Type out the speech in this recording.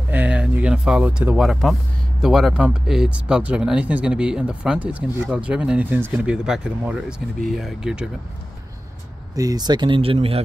And you're going to follow to the water pump. The water pump, it's belt driven. Anything's going to be in the front, it's going to be belt driven. Anything's going to be at the back of the motor, it's going to be gear driven. The second engine we have